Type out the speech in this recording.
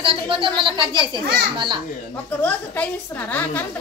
మళ్ళీ కట్ చేసేసి మళ్ళీ ఒక్క రోజు టైం ఇస్తున్నారా? కరెంట్.